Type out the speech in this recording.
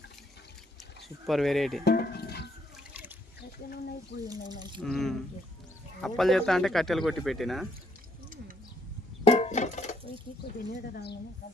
Super variety. అప్పలు చేస్తా అంటే కట్టెలు కొట్టి పెట్టినా. పొయ్యికి కొద్దిగా నీడ రాగానే.